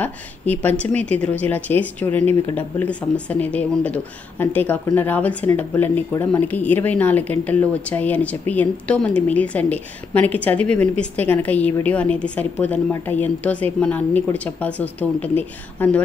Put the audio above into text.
ఈ పంచమి తిథి రోజు ఇలా చేసి చూడండి, మీకు డబ్బులకి సమస్య అనేది ఉండదు. అంతేకాకుండా రావాల్సిన డబ్బులన్నీ కూడా మనకి 24 గంటల్లో వచ్చాయి అని చెప్పి ఎంతోమంది మెయిల్స్ అండి. మనకి చదివి వినిపిస్తే కనుక ఈ వీడియో అనేది సరిపోదన్నమాట. ఎంతోసేపు మనం అన్నీ కూడా చెప్పాల్సి వస్తూ ఉంటుంది. అందువల్ల.